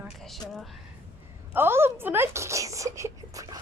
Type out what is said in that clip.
Arkadaşlar. Oğlum bırak ikisi.